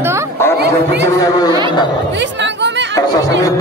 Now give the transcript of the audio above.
आप जल्दी चले आइए। प्रशासनिक।